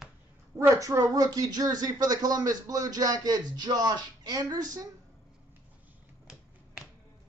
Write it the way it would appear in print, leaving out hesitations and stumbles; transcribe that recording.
Retro rookie jersey for the Columbus Blue Jackets, Josh Anderson.